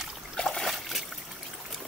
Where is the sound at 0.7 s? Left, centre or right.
Centre.